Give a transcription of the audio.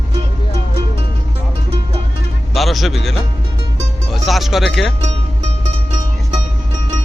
1200 বিঘে না? ও, চাষ করে কে?